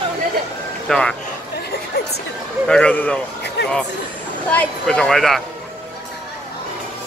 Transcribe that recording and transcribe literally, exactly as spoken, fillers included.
干嘛？那个是什么？哦，为什么会这样？